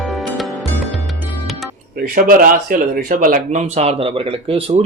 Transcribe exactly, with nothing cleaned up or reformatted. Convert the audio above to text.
ரிஷப ராசி அல்லது ரிஷப லக்னம் சார்ந்த நபர்களுக்கு சூரிய